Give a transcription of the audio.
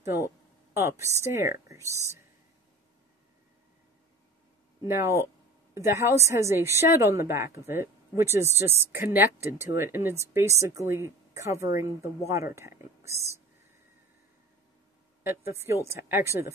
built upstairs. Now, the house has a shed on the back of it, which is just connected to it, and it's basically covering the water tanks. At the fuel tank, actually the